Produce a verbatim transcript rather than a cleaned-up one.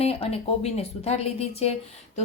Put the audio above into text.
અને કોબીને સુધાર લીધી છે. તો.